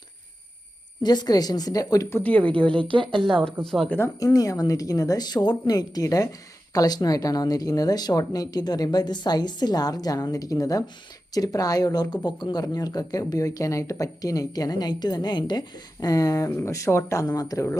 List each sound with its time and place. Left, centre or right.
1.0 s speech: left
2.0 s speech: left
2.7 s speech: right
3.4 s speech: centre
3.8 s speech: left
4.2 s speech: left
16.6 s speech: left